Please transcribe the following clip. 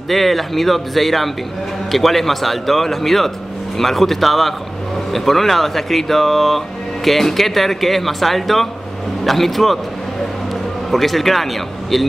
De las Midot de Zeir Anpin, que cuál es más alto, las Midot, y Maljut está abajo. Entonces, por un lado está escrito que en Keter, que es más alto, las Mitzvot, porque es el cráneo, y el